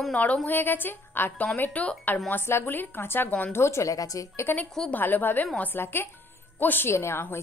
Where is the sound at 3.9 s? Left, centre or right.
Left.